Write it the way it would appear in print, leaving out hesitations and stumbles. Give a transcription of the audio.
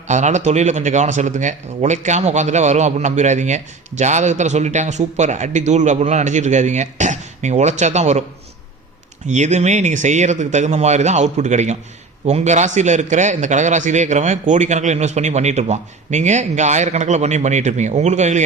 அதனால் தொழிலில் கொஞ்சம் கவனம் செலுத்துங்க. உழைக்காமல் உட்காந்துட்டா வரும் அப்படின்னு நம்பிடாதீங்க. ஜாதகத்தில் சொல்லிட்டாங்க சூப்பர் அடி தூள் அப்படின்லாம் நினச்சிட்டு இருக்காதீங்க. நீங்கள் உழைச்சா தான் வரும். எதுவுமே நீங்கள் செய்யறதுக்கு தகுந்த மாதிரி தான் அவுட்புட் கிடைக்கும். உங்கள் ராசியில் இருக்கிற இந்த கடகராசியிலே இருக்கிறவன் கோடிக்கணக்கில் இன்வெஸ்ட் பண்ணி பண்ணிட்டு இருப்பான். நீங்கள் இங்கே ஆயிரக்கணக்கில் பண்ணிட்டு இருப்பீங்க. உங்களுக்கு அவங்களுக்கு.